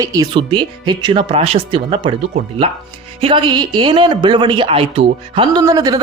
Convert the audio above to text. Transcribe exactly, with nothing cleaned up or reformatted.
ಈ ಸುದ್ದಿ ಹೆಚ್ಚಿನ ಪ್ರಾಶಸ್ತ್ಯವನ್ನ ಪಡೆದುಕೊಂಡಿಲ್ಲ. ಹೀಗಾಗಿ ಏನೇನು ಬೆಳವಣಿಗೆ ಆಯಿತು ಹನ್ನೊಂದನೇ ದಿನದ.